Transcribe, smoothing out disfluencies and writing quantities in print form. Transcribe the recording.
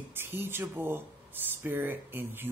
Teachable spirit in